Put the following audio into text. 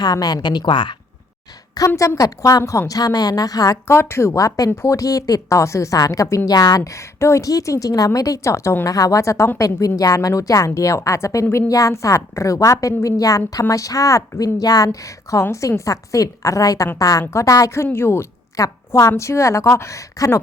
ชาแมนกันดีกว่า คำจำกัดความของชาแมนนะคะ ก็ถือว่าเป็นผู้ที่ติดต่อสื่อสารกับวิญญาณ โดยที่จริง ๆ แล้วไม่ได้เจาะจงนะคะ ว่าจะต้องเป็นวิญญาณมนุษย์อย่างเดียว อาจจะเป็นวิญญาณสัตว์ หรือว่าเป็นวิญญาณธรรมชาติ วิญญาณของสิ่งศักดิ์สิทธิ์อะไรต่างๆ ก็ได้ขึ้นอยู่กับความเชื่อแล้วก็ขนบ